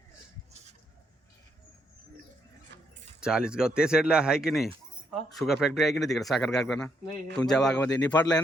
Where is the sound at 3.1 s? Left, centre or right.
Centre.